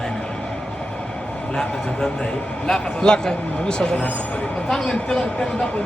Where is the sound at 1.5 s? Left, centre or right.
Centre.